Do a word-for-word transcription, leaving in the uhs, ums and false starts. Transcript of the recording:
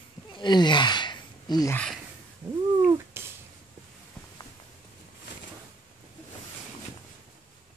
Yeah. Yeah. Ooh.